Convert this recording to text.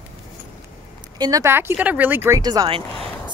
In the back, you got a really great design.